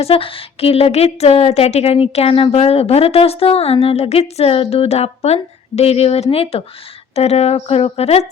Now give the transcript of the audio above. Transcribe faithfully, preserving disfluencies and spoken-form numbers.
असं की लगेच त्या ठिकाणी कॅन भर भरत असतो आणि लगेच दूध आपण डेअरीवर नेतो. तर खरोखरच.